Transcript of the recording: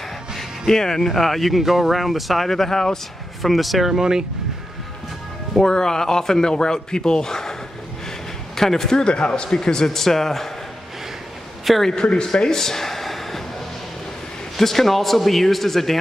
In, you can go around the side of the house from the ceremony, or often they'll route people kind of through the house because it's a very pretty space. This can also be used as a dance.